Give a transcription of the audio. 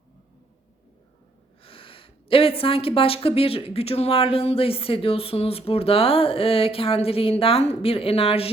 Evet, sanki başka bir gücün varlığını da hissediyorsunuz burada. Kendiliğinden bir enerji.